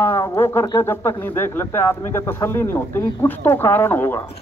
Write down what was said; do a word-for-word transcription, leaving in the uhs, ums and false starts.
वो करके जब तक नहीं देख लेते आदमी के तसल्ली नहीं होती कि कुछ तो कारण होगा।